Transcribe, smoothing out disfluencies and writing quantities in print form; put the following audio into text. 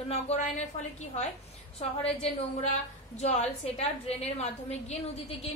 নগরায়নের ফলে কি হয়, শহরের যে নোংরা জল সেটা ড্রেনের মাধ্যমে গিয়ে নদীতে গিয়ে